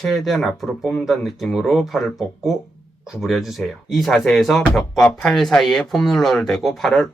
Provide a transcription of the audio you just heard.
최대한 앞으로 뽑는다는 느낌으로 팔을 뻗고 구부려 주세요. 이 자세에서 벽과 팔 사이에 폼롤러를 대고 팔을